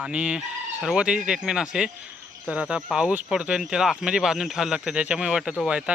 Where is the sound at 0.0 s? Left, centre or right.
Centre.